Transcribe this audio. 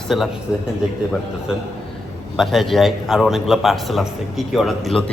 Parcel আসছে, দেখতে পারতেছেন। বাসায় যাই, আরো অনেকগুলো পার্সেল আসছে, কি কি অর্ডার দিল।